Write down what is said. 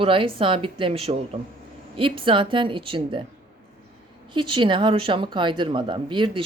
Burayı sabitlemiş oldum. İp zaten içinde. Hiç yine haroşamı kaydırmadan bir diş.